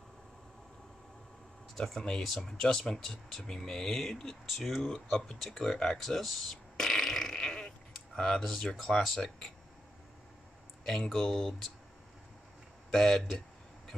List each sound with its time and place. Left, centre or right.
1.8 s speech: centre
5.4 s fart: centre
8.2 s speech: centre
10.9 s speech: centre
12.9 s speech: centre